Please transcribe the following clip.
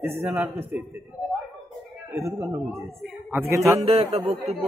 Decision আসবে state থেকে, এতটুকু আমরা বুঝিয়েছি। আজকে স্টুডেন্টদের একটা বক্তব্য।